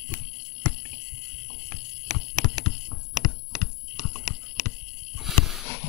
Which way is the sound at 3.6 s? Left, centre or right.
Centre.